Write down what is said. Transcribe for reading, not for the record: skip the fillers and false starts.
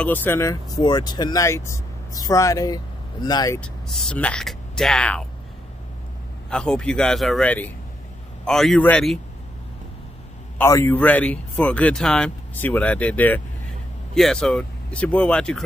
Center for tonight's Friday Night SmackDown. I hope you guys are ready. Are you ready? Are you ready for a good time? See what I did there? Yeah, so it's your boy YT.